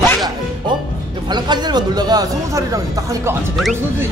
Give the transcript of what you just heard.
어? 발라까지들만 놀다가 20살이랑 딱 하니까 아, 진짜 내가 순수해.